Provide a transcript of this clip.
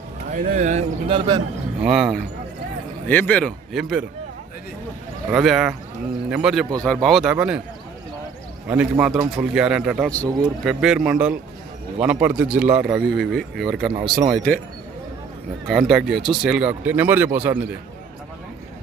ఏం పేరు? ఏం పేరు? రవి. నెంబర్ చెప్పు సార్. బాగోతా పని? పనికి మాత్రం ఫుల్ గ్యారెంటీ అట. సుగూర్, పెబ్బేర్ మండల్, వనపర్తి జిల్లా, రవి వివి. ఎవరికన్నా అవసరం అయితే కాంటాక్ట్ చేయొచ్చు. సేల్ కాకుంటే నెంబర్ చెప్పు సార్ నీది.